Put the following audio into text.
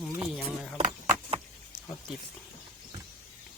มีหยังนะครับ เขาติด